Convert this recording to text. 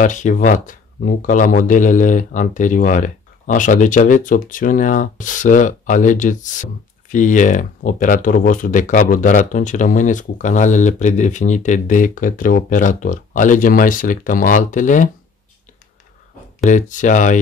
Arhivat, nu ca la modelele anterioare. Așa, deci aveți opțiunea să alegeți fie operatorul vostru de cablu, dar atunci rămâneți cu canalele predefinite de către operator. Alegem mai, selectăm altele. Rețea.